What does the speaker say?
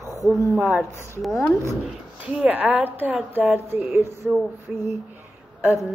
Formationstheater, das ist so wie.